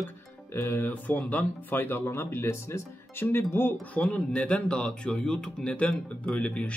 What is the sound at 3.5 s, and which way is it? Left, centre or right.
Speech, left.